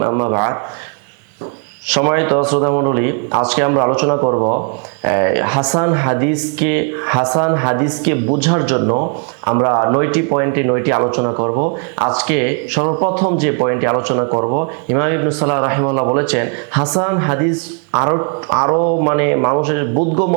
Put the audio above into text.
আম্মা বা'দ। সম্মানিত শ্রোতামণ্ডলী, আজকে আমরা আলোচনা করব হাসান হাদিসকে বোঝার জন্য আমরা 9টি পয়েন্টে 9টি আলোচনা করব। আজকে সর্বপ্রথম যে পয়েন্টে আলোচনা করব, ইমাম ইবনু সালাহ রাহিমাহুল্লাহ বলেছেন হাসান হাদিস আরো মানে মানুষের বোধগম্য।